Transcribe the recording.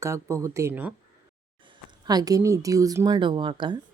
ಆಗಬಹುದೇನೋ. ಹಾಗೆಯೇ ಇದು ಯೂಸ್ ಮಾಡುವಾಗ.